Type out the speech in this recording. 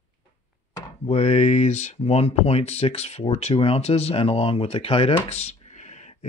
Weighs 1.642 ounces, and along with the Kydex,